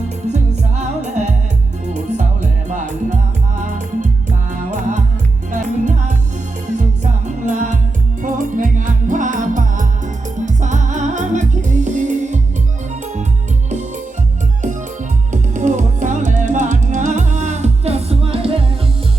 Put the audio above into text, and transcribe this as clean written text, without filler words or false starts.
ซึ่งสาวแหล่ผู้สาวแหล่บ้านนา ตาว่าแต่นั้น สุขสำราญพบในงานผ้าป่า สามัคคี โอ้สาวแหล่บ้านนาเจ้าสวยเด่น